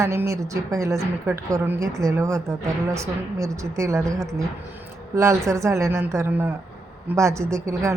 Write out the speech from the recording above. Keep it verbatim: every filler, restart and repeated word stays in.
आणि मिरची पहिलंच मी कट करून घेतलेलं होतं, तर लसूण मिरची तेलात घातली. लालसर झाल्यानंतरनं भाजी देखील घाल.